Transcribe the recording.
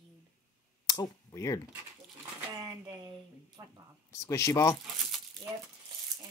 Oh, weird. And a black ball. Squishy ball? Yep.